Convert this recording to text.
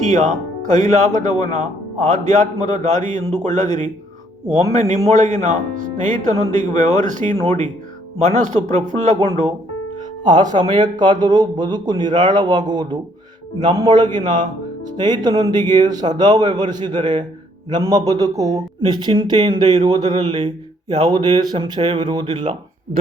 ರೀತಿಯ ಕೈಲಾಗದವನ ಆಧ್ಯಾತ್ಮದ ದಾರಿ ಎಂದುಕೊಳ್ಳದಿರಿ. ಒಮ್ಮೆ ನಿಮ್ಮೊಳಗಿನ ಸ್ನೇಹಿತನೊಂದಿಗೆ ವ್ಯವಹರಿಸಿ ನೋಡಿ, ಮನಸ್ಸು ಪ್ರಫುಲ್ಲಗೊಂಡು ಆ ಸಮಯಕ್ಕಾದರೂ ಬದುಕು ನಿರಾಳವಾಗುವುದು. ನಮ್ಮೊಳಗಿನ ಸ್ನೇಹಿತನೊಂದಿಗೆ ಸದಾ ವ್ಯವಹರಿಸಿದರೆ ನಮ್ಮ ಬದುಕು ನಿಶ್ಚಿಂತೆಯಿಂದ ಇರುವುದರಲ್ಲಿ ಯಾವುದೇ ಸಂಶಯವಿರುವುದಿಲ್ಲ.